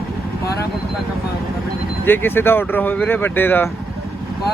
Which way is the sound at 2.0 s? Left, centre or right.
Centre.